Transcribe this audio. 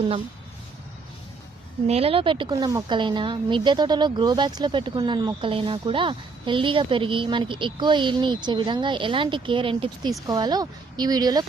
నేలలో పెట్టుకున్న మొక్కలైనా, మిద్దె తోటలో గ్రో బ్యాగ్స్లో పెట్టుకున్న మొక్కలైనా కూడా హెల్దీగా పెరిగి మనకి ఎక్కువ ఈల్డ్ని ఇచ్చే విధంగా ఎలాంటి care and tips తీసుకోవాలో ఈ వీడియోలో.